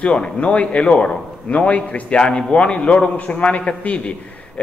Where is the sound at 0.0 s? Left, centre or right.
Left.